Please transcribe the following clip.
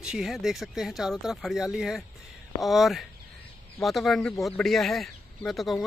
अच्छी है, देख सकते हैं चारों तरफ हरियाली है और वातावरण भी बहुत बढ़िया है। मैं तो कहूँगा।